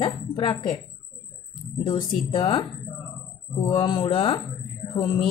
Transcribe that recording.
Bracket. ଦୂଷିତ କୂଅମୂଳ ଭୂମି।